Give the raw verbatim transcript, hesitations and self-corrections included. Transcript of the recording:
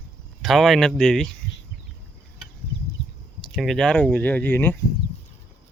થવાય નથી દેવી, કેમ કે જારવવું છે હજી એને.